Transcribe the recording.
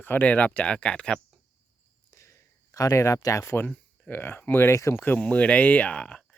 เขาได้รับจากอากาศครับ เขาได้รับจากฝน มื้อใดครึ้มๆ มื้อใด